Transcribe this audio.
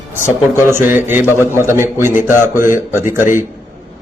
Support કરો છો એ બાબતમાં તમે કોઈ નેતા, કોઈ અધિકારી?